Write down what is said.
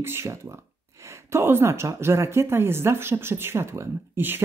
Światła. To oznacza, że rakieta jest zawsze przed światłem i światło.